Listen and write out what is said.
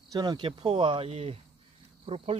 저는 개포와 이 프로폴리스.